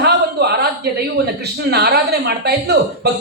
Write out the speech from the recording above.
ಒಂದು ಆರಾಧ್ಯ ದೈವವನ್ನು ಕೃಷ್ಣನ ಆರಾಧನೆ ಮಾಡ್ತಾ ಇದ್ಲು.